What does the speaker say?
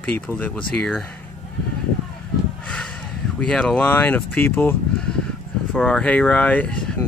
People that was here. We had a line of people for our hayride.